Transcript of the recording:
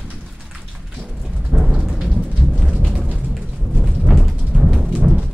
(no speech)